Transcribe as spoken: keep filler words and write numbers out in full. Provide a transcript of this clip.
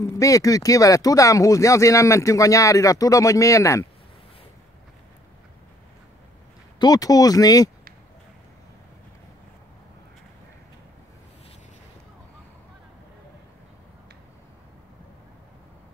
Békülj ki vele, tudám húzni, azért nem mentünk a nyárira, tudom, hogy miért nem. Tud húzni.